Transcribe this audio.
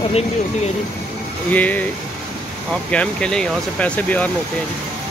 Earning भी होती है जी। ये आप गेम खेलें, यहाँ से पैसे भी अर्न होते हैं जी।